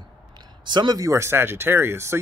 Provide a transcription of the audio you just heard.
Some of you are Sagittarius, so